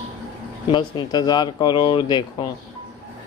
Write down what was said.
बस इंतज़ार करो और देखो।